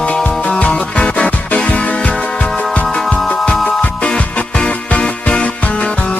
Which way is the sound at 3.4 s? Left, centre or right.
Centre.